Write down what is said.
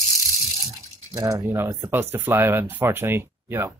You know, it's supposed to fly, but unfortunately, you know,